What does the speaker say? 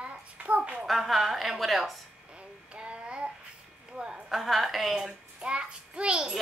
That's purple. Uh-huh. And what else? And that's blue. Uh-huh. And that's green.